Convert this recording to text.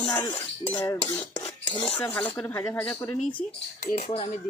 আর হলুদটা ভালো করে ভাজা ভাজা করে নিয়েছি। এরপর আমি।